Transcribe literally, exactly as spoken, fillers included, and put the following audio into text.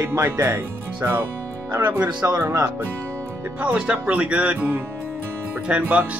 My day. So I don't know if I'm gonna sell it or not, but it polished up really good, and for ten bucks.